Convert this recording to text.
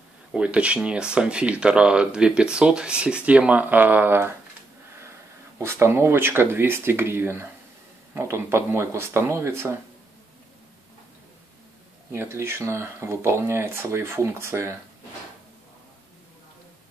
Ой, точнее, сам фильтр 2500 система, а установочка 200 гривен. Вот он под мойку становится и отлично выполняет свои функции.